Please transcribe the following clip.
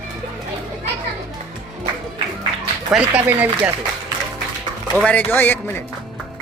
પરિતાબેન આવી ગયા છે. ઉભા રહેજો એક મિનિટ.